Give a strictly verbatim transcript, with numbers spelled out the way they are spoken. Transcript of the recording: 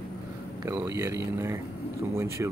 Got a little Yeti in there, some windshield.